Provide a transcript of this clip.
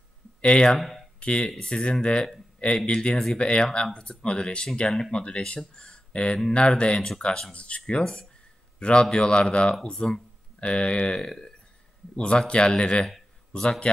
AM ki sizin de bildiğiniz gibi AM Amplitude Modulation, genlik modulation nerede en çok karşımıza çıkıyor? Radyolarda uzak yerlere.